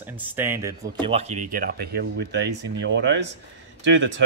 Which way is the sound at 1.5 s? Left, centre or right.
Right.